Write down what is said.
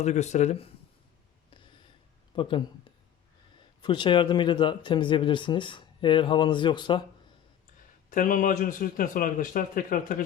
Da gösterelim. Bakın. Fırça yardımıyla da temizleyebilirsiniz. Eğer havanız yoksa. Termal macunu sürdükten sonra arkadaşlar tekrar takacağız.